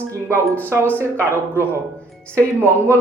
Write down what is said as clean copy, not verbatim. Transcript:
কিংবা উৎসাহসের কারক গ্রহ। সেই মঙ্গল।